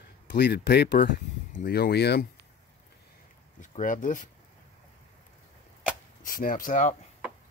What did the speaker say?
Pleated paper, the OEM. Just grab this. It snaps out.